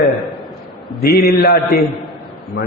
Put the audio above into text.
தீன் இல்லாட்டி.